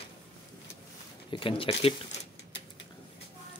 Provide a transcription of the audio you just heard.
You can check it.